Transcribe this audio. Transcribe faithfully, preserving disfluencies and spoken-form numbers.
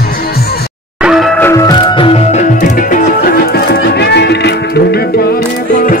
घूमे पावे।